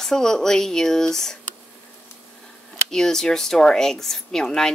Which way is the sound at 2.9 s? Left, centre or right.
Centre.